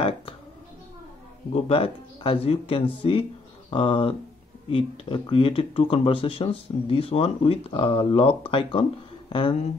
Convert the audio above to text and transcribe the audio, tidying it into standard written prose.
Go back. As you can see, it created two conversations, this one with a lock icon and